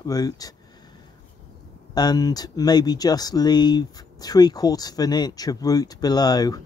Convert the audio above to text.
Root and maybe just leave 3/4 of an inch of root below.